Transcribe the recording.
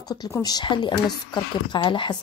قلت لكم شحال لأن السكر كيبقى على حسب.